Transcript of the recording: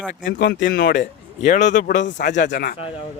ನಿಂತ್ಕೊಂಡು ತಿಂದು ನೋಡಿ, ಹೇಳೋದು ಬಿಡೋದು ಸಹಜ ಜನ. ಹೌದು.